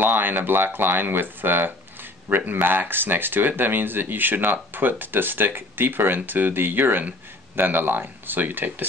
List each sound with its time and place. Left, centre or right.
0.0 s speech: right